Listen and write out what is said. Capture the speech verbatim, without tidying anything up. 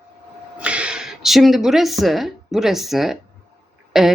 Şimdi burası, burası.